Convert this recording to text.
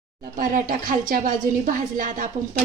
पराठा खालच्या बाजूने भाजला. आता आपण.